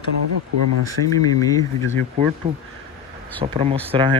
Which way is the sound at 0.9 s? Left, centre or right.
Centre.